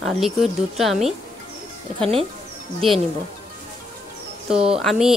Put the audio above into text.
আর liquid দুধটা আমি এখানে দিয়ে নিব। তো আমি